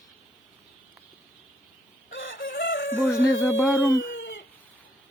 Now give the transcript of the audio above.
Бо ж незабаром.